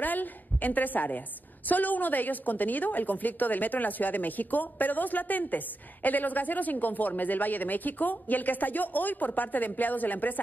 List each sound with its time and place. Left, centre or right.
0.0 s a woman's voice: left